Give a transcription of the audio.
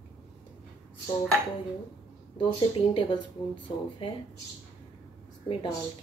सौंफ को यूँ 2 से 3 टेबलस्पून सौंफ है इसमें डाल के।